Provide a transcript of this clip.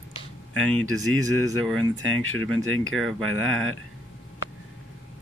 Any diseases that were in the tank should have been taken care of by that.